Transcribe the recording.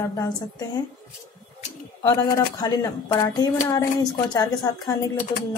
आप डाल सकते हैं। और अगर आप खाली पराठे ही बना रहे हैं इसको अचार के साथ खाने के लिए तो।